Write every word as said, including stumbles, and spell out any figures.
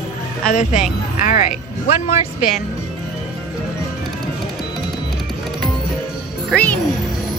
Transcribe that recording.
Other thing. All right, one more spin. Green.